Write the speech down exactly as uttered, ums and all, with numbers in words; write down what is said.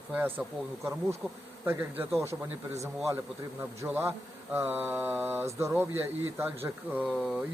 Ф С повну кормушку, так як для того, щоб вони перезимували, потрібна бджола, е, здоров'я і також е,